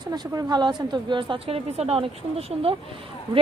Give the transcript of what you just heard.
আশা করি ভালো আছেন। তো ভিউয়ার্স, আজকের এপিসোডে অনেক সুন্দর সুন্দর।